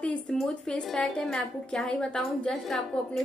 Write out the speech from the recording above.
Smooth face pack है, मैं आपको क्या ही बताऊं। जस्ट आपको अपने